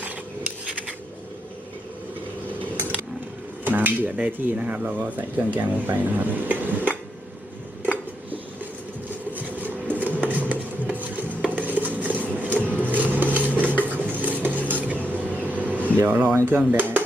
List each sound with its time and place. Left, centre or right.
3.6 s speech: right
9.3 s a sound: right
13.9 s stir: right
15.0 s vehicle: right
16.0 s speech: right